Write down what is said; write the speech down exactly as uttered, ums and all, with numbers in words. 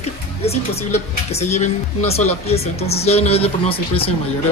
Es imposible que se lleven una sola pieza, entonces ya de una vez le ponemos el precio de mayoreo.